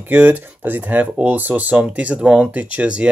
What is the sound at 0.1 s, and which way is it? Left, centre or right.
Speech, right.